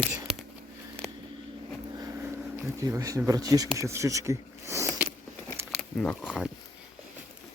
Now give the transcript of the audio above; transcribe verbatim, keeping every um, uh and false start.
Jakieś właśnie braciszki, siostrzyczki. No kochani.